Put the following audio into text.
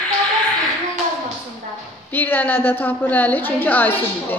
Bir dənə də tapır Əli, çünki Aysu dedi.